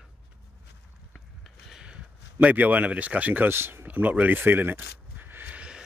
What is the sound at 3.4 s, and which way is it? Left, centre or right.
Speech, right.